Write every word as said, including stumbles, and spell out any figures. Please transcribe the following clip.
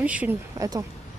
Oui, je filme. Attends.